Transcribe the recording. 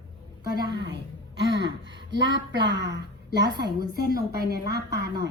ก็ได้ ลาบปลาแล้วใส่วุ้นเส้นลงไปในลาบปลาหน่อย